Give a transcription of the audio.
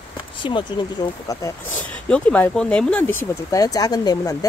심어주는 게 좋을 것 같아요. 여기 말고 네모난 데 심어줄까요? 작은 네모난 데.